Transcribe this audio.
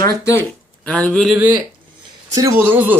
Yani böyle bir Tripodumuz bu.